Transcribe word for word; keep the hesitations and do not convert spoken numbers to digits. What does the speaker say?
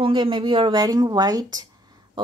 होंगे, maybe you are wearing white.